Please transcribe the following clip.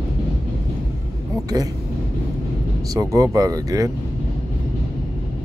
Okay, so go back again.